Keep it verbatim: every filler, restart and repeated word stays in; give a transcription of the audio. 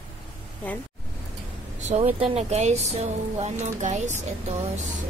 Yan. So, ito na guys. So, ano guys, ito. So,